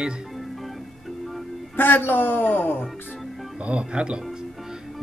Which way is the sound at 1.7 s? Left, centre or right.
Left.